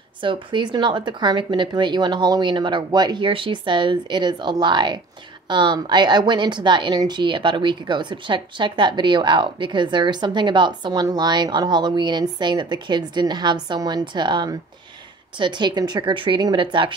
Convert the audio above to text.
So please do not let the karmic manipulate you on Halloween, no matter what he or she says. It is a lie. I went into that energy about a week ago, so check that video out, because there is something about someone lying on Halloween and saying that the kids didn't have someone to take them trick-or-treating, but it's actually